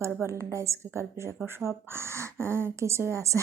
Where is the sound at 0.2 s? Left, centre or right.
Right.